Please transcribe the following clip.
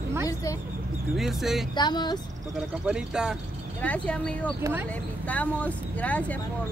Suscribirse. Suscribirse. Estamos. Toca la campanita. Gracias, amigos, por le invitamos. Gracias por